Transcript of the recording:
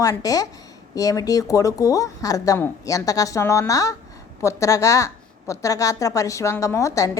అంటే ఏమిటి? కొడుకు అర్థము. ఎంత కష్టంలో ఉన్నా పుత్రగాత్ర పరిష్వంగము తండ్రి.